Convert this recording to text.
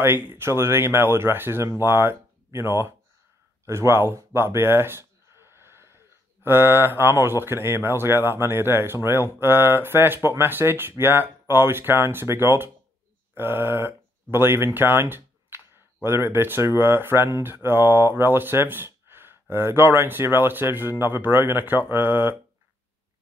Each other's email addresses and, like, you know, as well. That'd be ace. I'm always looking at emails. I get that many a day. It's unreal. Facebook message, yeah, always kind to be good. Believe in kind, whether it be to a friend or relatives. Go around to your relatives and have a brew and a